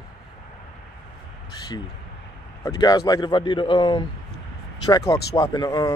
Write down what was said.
Shoot. How'd you guys like it if I did a Trackhawk swap in a